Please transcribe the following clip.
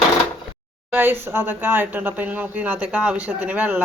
Guys, അതൊക്കെ ആയിട്ടുണ്ട്. അപ്പോൾ ഇനി നമുക്ക് ഇതിനകത്തേക്ക് ആവശ്യത്തിന് വെള്ളം.